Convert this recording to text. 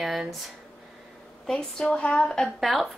And they still have about